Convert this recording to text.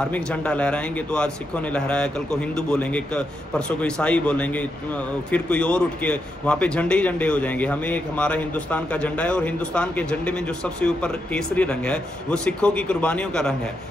धार्मिक झंडा लहराएंगे तो आज सिखों ने लहराया, कल को हिंदू बोलेंगे, परसों को ईसाई बोलेंगे, फिर कोई और उठ के वहाँ पे झंडे ही झंडे हो जाएंगे। हमें एक हमारा हिंदुस्तान का झंडा है और हिंदुस्तान के झंडे में जो सबसे ऊपर केसरी रंग है वो सिखों की कुर्बानियों का रंग है।